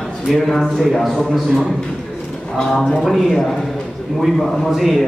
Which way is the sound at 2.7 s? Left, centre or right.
Centre.